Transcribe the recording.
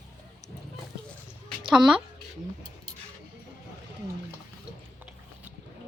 ঠাম্মা।